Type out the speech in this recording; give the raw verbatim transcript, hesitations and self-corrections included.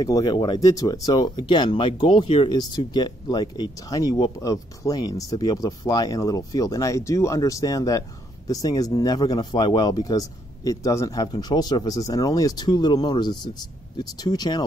Take a look at what I did to it. So again, my goal here is to get like a tiny whoop of planes to be able to fly in a little field. And I do understand that this thing is never gonna fly well because it doesn't have control surfaces and it only has two little motors. It's, it's, it's two channels.